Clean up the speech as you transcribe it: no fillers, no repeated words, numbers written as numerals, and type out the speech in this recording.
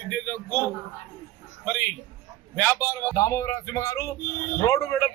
మరి వ్యాపార దామోదర నరసింహ గారు రోడ్డు వెడల్పు.